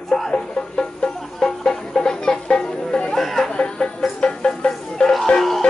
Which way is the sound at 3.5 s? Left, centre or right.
Left.